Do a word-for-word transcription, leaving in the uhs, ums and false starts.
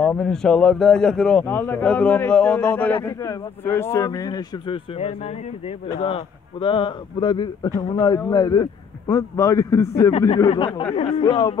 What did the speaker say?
Amin inşallah. Bir dənə gətir o. Gətir onu da, onu da, onu da gətir. Söz söyməyin, heç kim söz söyməsin. Erməni itidir bu Ya da bu da bu da bir bunun adı nə idi? Bunu bax sizə bunu gördüm. Bu.